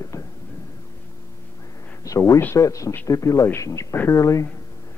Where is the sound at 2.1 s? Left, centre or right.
Left.